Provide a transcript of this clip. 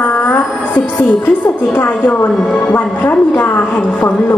14 พฤศจิกายน วันพระบิดาแห่งฝนหล